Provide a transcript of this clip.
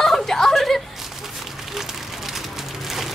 ឆ្អល់។